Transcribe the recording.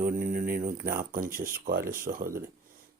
నిన్ను నేను జ్ఞాపకం చేసుకోవాలి సహోదరి.